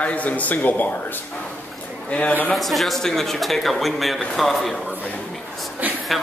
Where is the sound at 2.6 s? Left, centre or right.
Centre.